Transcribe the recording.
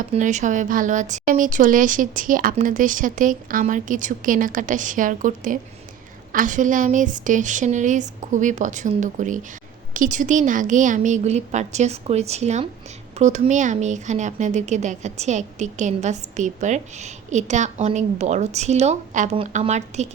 আপনারা সবাই ভালো আছেন। আমি চলে এসেছি আপনাদের সাথে আমার কিছু কেনাকাটা শেয়ার করতে। আসলে আমি স্টেশনারিজ খুবই পছন্দ করি। কিছুদিন আগে আমি এগুলি পারচেস করেছিলাম। প্রথমে আমি এখানে আপনাদেরকে দেখাচ্ছি একটি ক্যানভাস পেপার। এটা অনেক বড় ছিল এবং আমার থেকে।